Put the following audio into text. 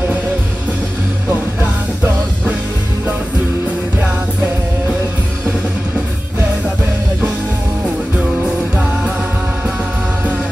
Con tantos ruidos y viajes, debe haber algún lugar.